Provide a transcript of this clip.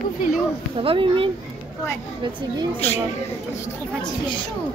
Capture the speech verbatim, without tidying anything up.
Ça va, Mimi? Ouais. Fatiguée, ça va? Je suis trop fatiguée. Chaud.